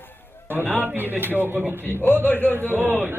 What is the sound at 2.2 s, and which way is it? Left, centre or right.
Speech, left.